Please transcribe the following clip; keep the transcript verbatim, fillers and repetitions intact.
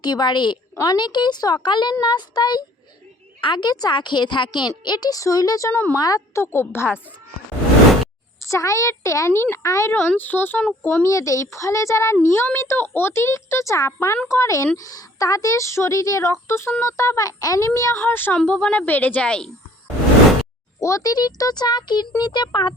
বাড়ে। অনেকেই সকালের নাস্তায় আগে চা খেয়ে থাকেন। এটি শরীরের জন্য মারাত্মক অভ্যাস। চায়ের ট্যানিন আয়রন শোষণ কমিয়ে দেয়, ফলে যারা নিয়মিত অতিরিক্ত চা পান করেন তাদের শরীরে রক্তশূন্যতা বা অ্যানিমিয়া হওয়ার সম্ভাবনা বেড়ে যায়। অতিরিক্ত চা কিডনিতে।